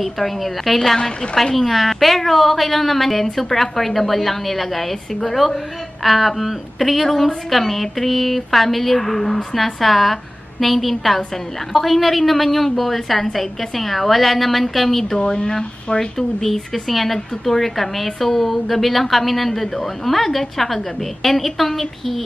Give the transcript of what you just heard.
Nila. Kailangan ipahinga. Pero okay lang naman din. Super affordable lang nila, guys. Siguro, 3 rooms kami. 3 family rooms. Nasa 19,000 lang. Okay na rin naman yung Bohol Sunside kasi nga wala naman kami doon for 2 days kasi nga nagtutour kami. So, gabi lang kami nando doon. Umaga tsaka gabi. And itong Mithi